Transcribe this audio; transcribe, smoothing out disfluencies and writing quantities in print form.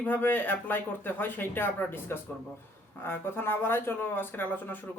কিভাবে অ্যাপ্লাই করতে হয় সেইটা আমরা ডিসকাস করব। কথা না বাড়াই চলো আজকের আলোচনা শুরু।